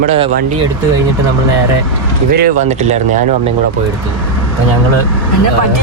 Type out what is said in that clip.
നമ്മുടെ വണ്ടി എടുത്തു കഴിഞ്ഞിട്ട് നമ്മൾ നേരെ, ഇവര് വന്നിട്ടില്ലായിരുന്നു, ഞാനും അമ്മയും കൂടെ പോയി എടുത്തത്. അപ്പോൾ ഞങ്ങൾ